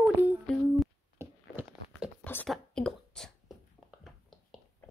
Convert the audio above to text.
Pasta är gott.